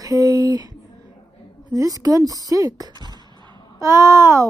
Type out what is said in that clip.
Okay. This gun's sick. Ow!